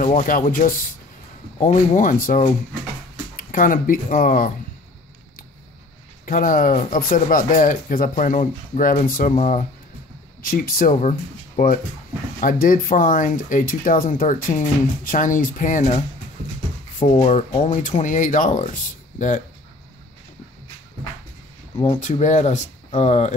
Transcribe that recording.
Walk out with just only one. So kind of upset about that because I planned on grabbing some cheap silver, but I did find a 2013 Chinese Panda for only $28. That won't too bad.